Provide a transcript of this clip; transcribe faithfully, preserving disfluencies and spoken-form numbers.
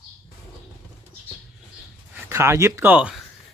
ขายึดก็